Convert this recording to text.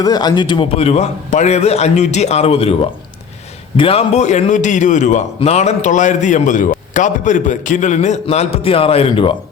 530 രൂപ, പഴയത് 560 രൂപ. ഗ്രാമ്പു 820 രൂപ, നാടൻ 980 രൂപ. കാപ്പിപ്പരിപ്പ് ക്വിന്റലിന് 46,000 രൂപ.